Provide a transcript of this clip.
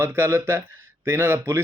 کر لتا اے تے ایہناں دا پولیس۔